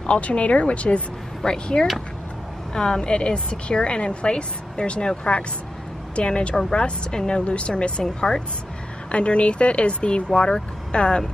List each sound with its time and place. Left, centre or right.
0.0 s speech: left
1.4 s a woman's voice: centre
9.1 s a woman's voice: left